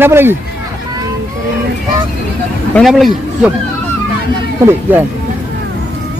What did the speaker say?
Apa lagi? Main apa lagi? Jom. Balik, jalan.